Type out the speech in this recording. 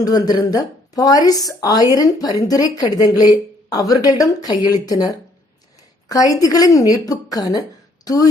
வந்திருந்த பாரிஸ் ஆயரின் பரிந்துரை கடிதங்களை அவர்களிடம் கையளித்தனர். கைதிகளின் மீட்புக்கான தூய